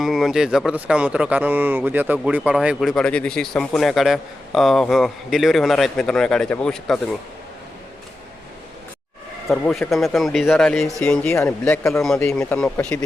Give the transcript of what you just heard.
म्हणजे जबरदस्त काम होतं, कारण उद्या तर गुढीपाडवा आहे. गुढीपाडव्याच्या दिवशी संपूर्ण या गाड्या डिलिव्हरी होणार आहेत मित्रांनो या गाड्याच्या. बघू शकता तुम्ही. तर बघू शकता मित्रांनो, डिझायर आली CNG आणि ब्लॅक कलरमध्ये मित्रांनो कशी.